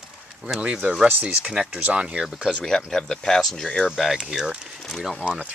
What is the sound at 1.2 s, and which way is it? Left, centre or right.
Speech, centre.